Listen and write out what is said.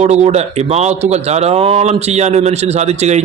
കൂടെ ഇബാദത്തുകൾ ധാരാളം ചെയ്യാൻ ഒരു മനുഷ്യന് സാധിച്ചു കഴിഞ്ഞാൽ.